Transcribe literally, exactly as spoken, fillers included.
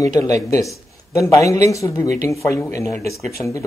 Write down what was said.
Meter like this, then buying links will be waiting for you in a description below.